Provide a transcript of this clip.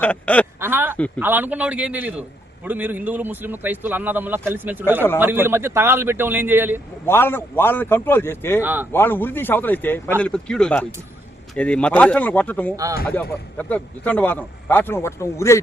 ఆహా, అలా అనుకున్నవాడికి ఏం తెలియదు. ఇప్పుడు మీరు హిందువులు, ముస్లింలు, క్రైస్తవులు అన్నదమ్ములా కలిసిమెలిసి ఉండాలి. మరి వీళ్ళ మధ్య తగాదాలు పెట్టే వాళ్ళు ఏం చేయాలి? వాళ్ళని కంట్రోల్ చేస్తే, వాళ్ళని ఉరితీసి అవతలైతే మళ్ళీ పెద్ద కీడు వచ్చిపోయింది. ఇది మత పాస్టర్లను కొట్టడము అది ఒక పెద్ద వితండవాదం. పాస్టర్లను కొట్టడం, ఉరే.